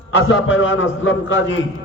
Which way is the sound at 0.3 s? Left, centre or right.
Left.